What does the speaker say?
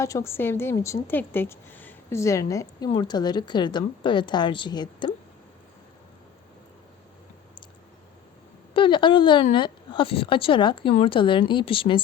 Çok sevdiğim için tek tek üzerine yumurtaları kırdım. Böyle tercih ettim. Böyle aralarını hafif açarak yumurtaların iyi pişmesi.